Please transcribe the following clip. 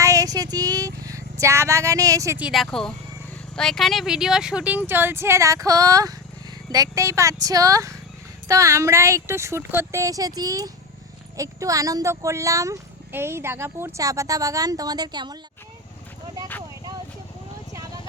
এসেছি, চা বাগানে এসেছি দেখো। তো এখানে ভিডিও শুটিং চলছে, দেখো, দেখতেই পাচ্ছ। তো আমরা একটু শ্যুট করতে এসেছি, একটু আনন্দ করলাম। এই দাগাপুর চা পাতা বাগান তোমাদের কেমন লাগে? তো দেখো, এটা হচ্ছে পুরো চা বাগান।